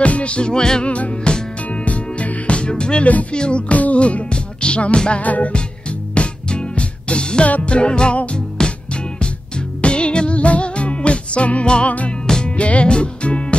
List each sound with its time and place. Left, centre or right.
0.0 s music: left
0.8 s music: left
5.2 s music: left
6.1 s music: left
9.8 s music: left